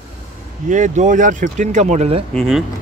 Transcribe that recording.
ये 2015 का मॉडल है।